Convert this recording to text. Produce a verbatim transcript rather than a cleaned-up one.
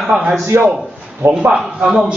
棒还是用铜棒？要弄。